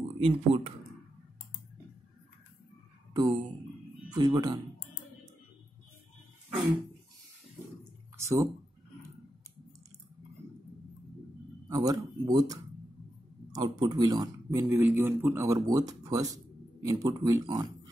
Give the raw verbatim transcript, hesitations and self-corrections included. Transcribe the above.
Input to push button. So our both output will on. When we will give input, our both first input will on.